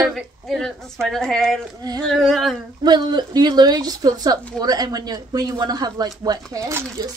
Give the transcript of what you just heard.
Spray the hair. Well, you literally just fill this up with water, and when you want to have like wet hair, you just.